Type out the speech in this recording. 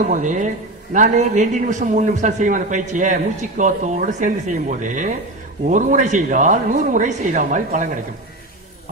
போது நான் 2 நிமிஷம் 3 நிமிஷம் செய்வேன் அந்த பயிற்சியை. மூச்சுக்காத்தோடு சேர்ந்து செய்யும் போது ஒரு முறை செய்தால் 100 முறை செய்த மாதிரி பலன் கிடைக்கும்.